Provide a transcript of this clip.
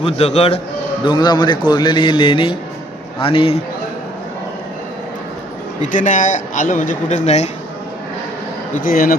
दगड, डोंगरामध्ये कोरलेली ही लेणी आणि इथे नाही आलं म्हणजे कुठेच नाही. इथे येणं.